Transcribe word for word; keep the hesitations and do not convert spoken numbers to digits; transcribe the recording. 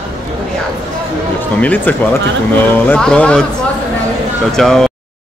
U Rijadu. Odlično. Milice, hvala ti puno, lep Hvala vama, provod. pozdrav najlepši. Ćao, ćao.